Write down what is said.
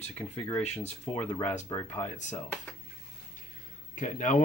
To configurations for the Raspberry Pi itself. Okay, now I